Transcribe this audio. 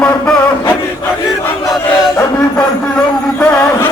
দেশ, এবি পার্টির অঙ্গীকার।